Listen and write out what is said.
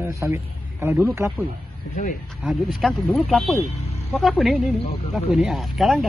Sawit. Kalau dulu kelapa. Sawit. Ha, sekarang dulu kelapa. Buah kelapa ni. Oh, kelapa ni. Ha, sekarang dah.